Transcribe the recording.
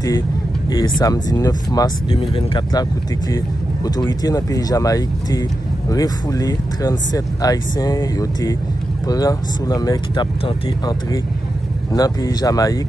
Te samdi 9 mas 2024 la, kote ke otorite nan peyi Jamayik te refoule 37 Ayisyen yo te pran sou lanmè ki t ap tante antre nan peyi Jamayik.